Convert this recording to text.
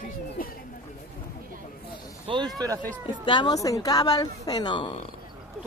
Todo esto era césped. Estamos en Cabaldfeno.